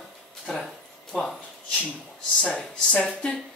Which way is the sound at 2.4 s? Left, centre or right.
Centre.